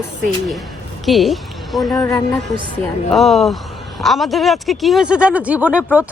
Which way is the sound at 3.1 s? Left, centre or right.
Centre.